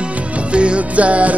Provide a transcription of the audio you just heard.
I feel that.